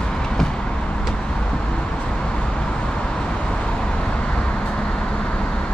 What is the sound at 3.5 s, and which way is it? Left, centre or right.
Vehicle, left.